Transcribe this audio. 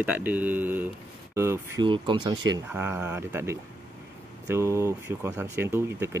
Tak ada fuel consumption. Ha, dia tak ada. So fuel consumption tu kita kena